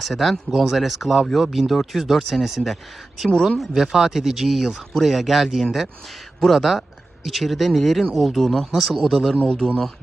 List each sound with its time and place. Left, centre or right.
0.0 s speech: centre
9.4 s a man's voice: centre